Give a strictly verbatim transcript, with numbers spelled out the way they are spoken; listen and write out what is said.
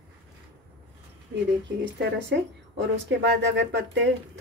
ये देखिए इस तरह से। और उसके बाद अगर पत्ते